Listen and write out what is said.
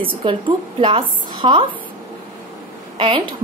Is equal to plus half and